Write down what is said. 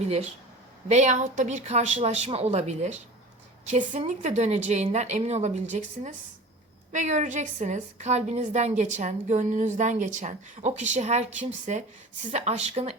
Veyahut da bir karşılaşma olabilir. Kesinlikle döneceğinden emin olabileceksiniz. Ve göreceksiniz kalbinizden geçen, gönlünüzden geçen o kişi her kimse size aşkını